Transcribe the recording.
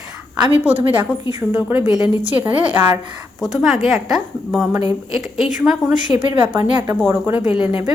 আমি প্রথমে দেখো কি সুন্দর করে বেলে নিচ্ছি এখানে। আর প্রথমে আগে একটা মানে এই সময় কোনো শেপের ব্যাপার নেই, একটা বড় করে বেলে নেবে।